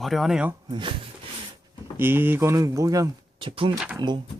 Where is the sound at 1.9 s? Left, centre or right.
Centre.